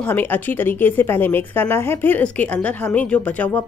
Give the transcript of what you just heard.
हमें अच्छी तरीके से पहले मिक्स करना है, फिर इसके अंदर हमें जो बचा हुआ